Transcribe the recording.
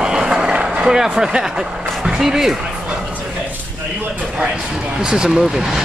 Look out for that. TV. This is a movie.